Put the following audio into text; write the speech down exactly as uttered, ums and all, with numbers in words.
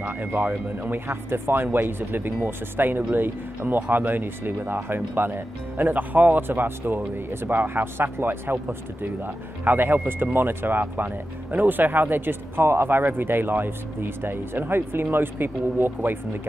That environment, and we have to find ways of living more sustainably and more harmoniously with our home planet. And at the heart of our story is about how satellites help us to do that, how they help us to monitor our planet, and also how they're just part of our everyday lives these days. And hopefully most people will walk away from the